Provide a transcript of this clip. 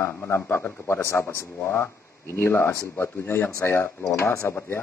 Menampakkan kepada sahabat semua, inilah hasil batunya yang saya kelola sahabat ya.